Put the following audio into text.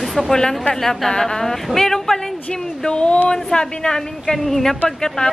Gusto ko lang talaba. Meron palang gym doon. Sabi namin kanina, pagkatapos.